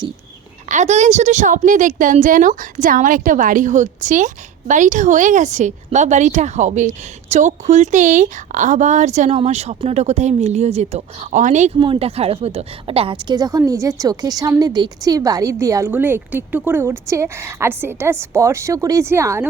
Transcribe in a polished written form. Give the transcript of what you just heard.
এতদিন শুধু স্বপ্নে দেখতাম যেন যে আমার একটা বাড়ি হচ্ছে, বাড়িটা হয়ে গেছে বা বাড়িটা হবে। চোখ খুলতেই আবার যেন আমার স্বপ্নটা কোথায় মিলিয়ে যেত, অনেক মনটা খারাপ হতো। বাট আজকে যখন নিজের চোখের সামনে দেখছি বাড়ির দেয়ালগুলো একটু একটু করে উঠছে আর সেটা স্পর্শ করে যে আনন্দ।